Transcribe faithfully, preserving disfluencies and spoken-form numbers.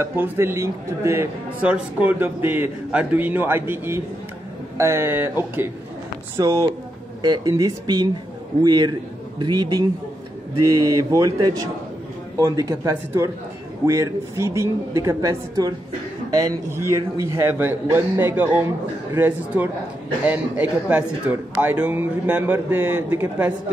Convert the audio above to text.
Post the link to the source code of the Arduino I D E. Uh, okay, so uh, in this pin we're reading the voltage on the capacitor, we're feeding the capacitor, and here we have a one mega ohm resistor and a capacitor. I don't remember the, the capacitor.